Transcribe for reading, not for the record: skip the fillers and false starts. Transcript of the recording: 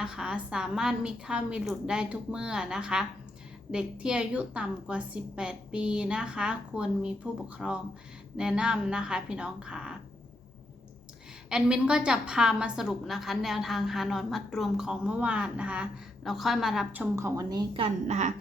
นะคะ สามารถมีเข้ามีหลุดได้ทุกเมื่อนะคะ เด็กที่อายุต่ำกว่า 18 ปีนะคะ ควรมีผู้ปกครองแนะนำนะคะพี่น้องค่ะ แอดมินก็จะพามาสรุปนะคะ แนวทางฮานอยมัดรวมของเมื่อวานนะคะ เราค่อยมารับชมของวันนี้กันนะคะ